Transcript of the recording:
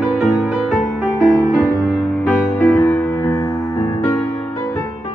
(no speech)